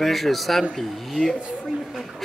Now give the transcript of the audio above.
分是3比1。